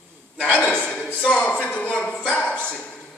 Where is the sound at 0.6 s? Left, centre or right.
Left.